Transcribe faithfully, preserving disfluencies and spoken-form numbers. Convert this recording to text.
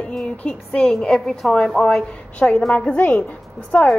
You keep seeing every time I show you the magazine. So.